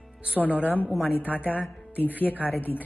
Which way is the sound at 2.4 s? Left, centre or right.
Right.